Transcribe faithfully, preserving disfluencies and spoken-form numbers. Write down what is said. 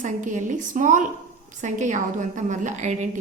ಸಂಖ್ಯೆಯಲ್ಲಿ ಸ್ಮಾಲ್ ಸಂಖ್ಯೆ ಯಾವುದು ಅಂತ ಮೊದಲು ಐಡೆಂಟಿಫೈ.